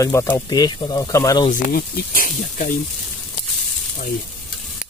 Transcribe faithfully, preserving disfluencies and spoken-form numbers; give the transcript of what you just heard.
Pode botar o peixe, botar um camarãozinho. Ih, já caiu. Aí.